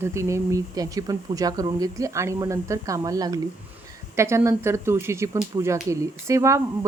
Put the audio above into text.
पद्धतीने मी त्याची पण पूजा करून घेतली आणि मग नंतर कामाला लागली. त्याच्यानंतर तुळशीची पण पूजा केली. सेवा.